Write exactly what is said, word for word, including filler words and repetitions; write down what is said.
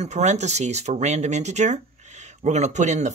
In parentheses for random integer, we're going to put in the